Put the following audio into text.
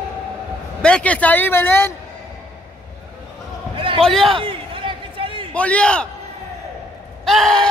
¿Ves que está ahí, Belén? ¡Bolia! ¡Bolia! ¡Eh!